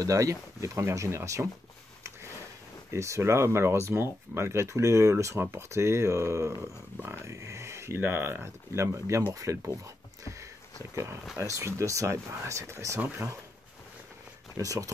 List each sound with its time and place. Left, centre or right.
0.0 s speech: right
2.9 s speech: right
10.2 s a sound: right
11.3 s speech: right
13.0 s speech: right
14.6 s speech: right